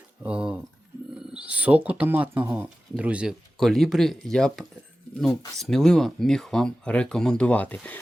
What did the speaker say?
Соку томатного, друзі, Колібрі я б, ну, сміливо міг вам рекомендувати.